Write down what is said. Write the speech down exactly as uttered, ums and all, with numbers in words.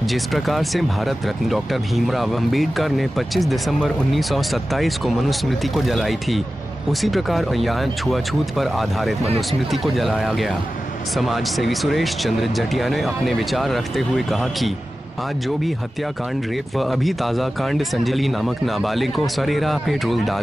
जिस प्रकार से भारत रत्न डॉक्टर भीमराव अंबेडकर ने पच्चीस दिसंबर उन्नीस सौ सत्ताईस को मनुस्मृति को जलाई थी, उसी प्रकार यहाँ छुआछूत पर आधारित मनुस्मृति को जलाया गया। समाज सेवी सुरेश चंद्र जटिया ने अपने विचार रखते हुए कहा कि आज जो भी हत्याकांड, रेप व अभी ताज़ा कांड संजली नामक नाबालिग को सरेरा पेट्रोल डाल।